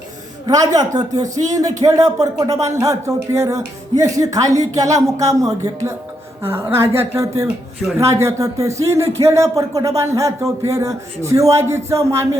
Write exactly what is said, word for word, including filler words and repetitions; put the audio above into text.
राजाचं ते सीन खेड परकोट बांधला चौफेर, येशी खाली केला मुकाम घेतलं. अं, राजाचं ते राजाचं ते सीन खेड परकोट बांधला चौफेर, शिवाजीचं मामे.